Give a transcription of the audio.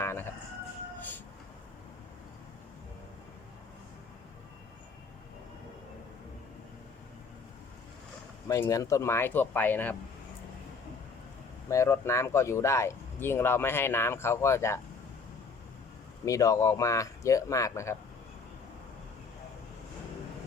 นะครับ ไม่เหมือนต้นไม้ทั่วไปนะครับ ไม่รดน้ำก็อยู่ได้ ยิ่งเราไม่ให้น้ำเขาก็จะ มีดอกออกมาเยอะมากนะครับ